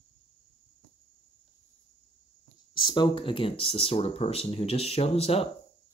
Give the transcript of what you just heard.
Spoke against the sort of person who just shows up.